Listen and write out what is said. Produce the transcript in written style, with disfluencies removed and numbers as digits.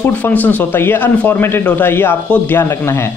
Functions होता है, ये अनफॉर्मेटेड होता है, ये आपको ध्यान रखना है।